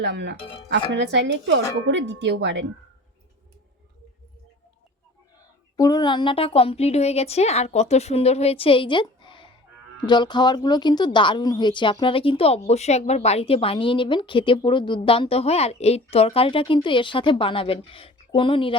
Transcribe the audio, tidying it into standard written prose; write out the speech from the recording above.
না, আপনারা চাইলে একটু অল্প করে দিতেও পারেন। পুরো রান্নাটা কমপ্লিট হয়ে গেছে আর কত সুন্দর হয়েছে। এই যে জলখাবারগুলো কিন্তু দারুণ হয়েছে। আপনারা কিন্তু অবশ্যই একবার বাড়িতে বানিয়ে নেবেন, খেতে পুরো দুর্দান্ত হয়। আর এই তরকারিটা কিন্তু এর সাথে বানাবেন, কোনো।